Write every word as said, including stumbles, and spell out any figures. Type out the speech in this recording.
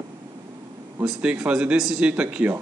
Você tem que fazer desse jeito aqui, ó.